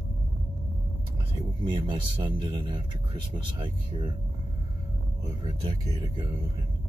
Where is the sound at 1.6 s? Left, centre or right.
Centre.